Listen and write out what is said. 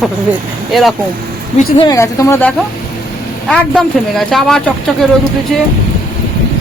করবে এরকম। বৃষ্টি থেমে গেছে, তোমরা দেখো একদম থেমে গেছে, আবার চকচকে রোদ উঠেছে।